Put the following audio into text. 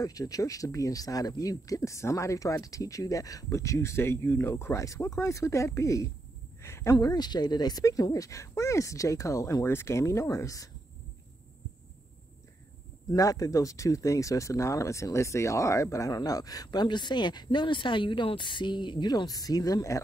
The church to be inside of you. Didn't somebody try to teach you that? But you say you know Christ. What Christ would that be? And where is Jay today? Speaking of which, where is J. Cole and where is Gammy Norris? Not that those two things are synonymous unless they are, but I don't know. But I'm just saying, notice how you don't see them at